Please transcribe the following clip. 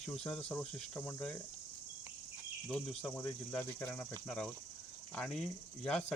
शिवसेनेचं सर्व शिष्टमंडळ 2 दिवसामध्ये जिल्हाधिकाऱ्यांना भेटणार आहोत आणि या.